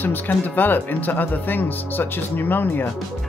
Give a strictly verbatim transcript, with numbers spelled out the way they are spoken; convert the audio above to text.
Symptoms can develop into other things, such as pneumonia.